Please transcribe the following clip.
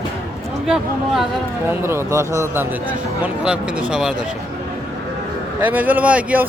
15, 10,000 দাম দিচ্ছে। মন খারাপ কিন্তু সবার দর্শক। এই মেজল ভাই, কি অবস্থা?